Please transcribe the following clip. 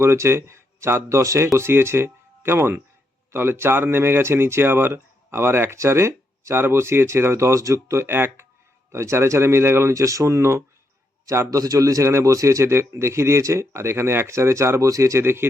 করেছে, 4 10-এ বসিয়েছে, কেমন? তাহলে 4 নেমে গেছে নিচে, আবার আবার 1 4-এ 4 বসিয়েছে, তাহলে 10 যুক্ত 1, তাহলে 4-এ 4-এ মিলে গেল, নিচে 0। 4 10-এ 40 এখানে বসিয়েছে, দেখিয়ে দিয়েছে, আর এখানে 1 4-এ 4 বসিয়েছে, দেখিয়ে।